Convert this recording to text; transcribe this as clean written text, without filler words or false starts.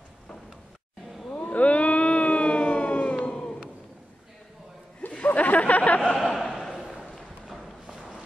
Ooh.